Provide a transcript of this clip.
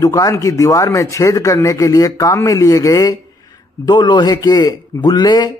दुकान की दीवार में छेद करने के लिए काम में लिए गए 2 लोहे के गुल्ले।